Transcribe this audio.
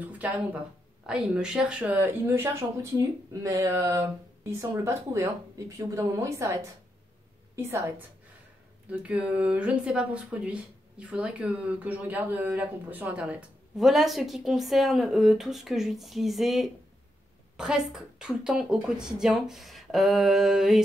Trouve carrément pas. Ah, il me cherche en continu, mais il semble pas trouver, hein. Et puis au bout d'un moment, il s'arrête. Il s'arrête. Donc je ne sais pas pour ce produit. Il faudrait que je regarde la compo sur internet. Voilà ce qui concerne tout ce que j'utilisais presque tout le temps au quotidien. Et